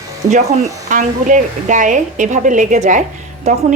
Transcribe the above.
যখন আঙ্গুলের গায়ে এভাবে লেগে যায় তখনই।